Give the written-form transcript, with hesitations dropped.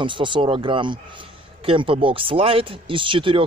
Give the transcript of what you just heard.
140 грамм. Campobox Light из 4